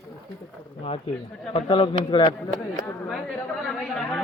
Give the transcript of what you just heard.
ಹಾಕಿ, ಪಕ್ಕದಲ್ಲಿ ಹೋಗಿ ನಿಂತ್ಕೊಳ್ಳಿ, ಹಾಕಿ.